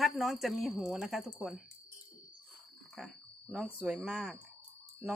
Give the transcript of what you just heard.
คัดน้องจะมีหูนะคะ ทุกคน ค่ะ น้องสวยมาก